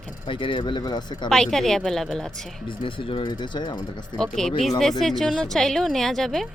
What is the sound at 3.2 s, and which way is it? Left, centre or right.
Speech, left.